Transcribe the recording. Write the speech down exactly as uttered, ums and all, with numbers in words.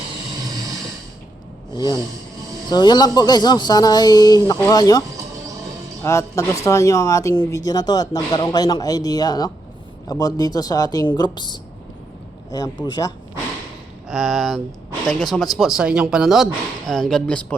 Ayan. So, yun lang po guys, no? Sana ay nakuha nyo at nagustuhan nyo ang ating video na to at nagkaroon kayo ng idea, no? About dito sa ating groups. Ayan po siya. And thank you so much po sa inyong panonood and God bless po.